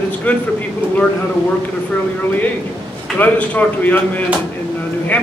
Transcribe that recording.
It's good for people to learn how to work at a fairly early age. But I just talked to a young man in New Hampshire.